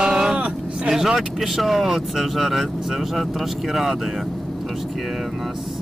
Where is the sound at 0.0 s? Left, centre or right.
Centre.